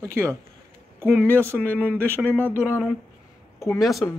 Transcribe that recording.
Aqui, ó. Começa, não deixa nem madurar, não. Começa,